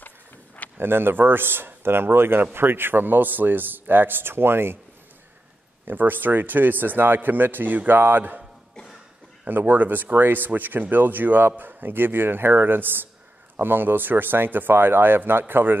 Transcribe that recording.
And then the verse that I'm really going to preach from mostly is Acts 20. In verse 32, it says, "Now I commit to you God and the word of his grace, which can build you up and give you an inheritance among those who are sanctified. I have not coveted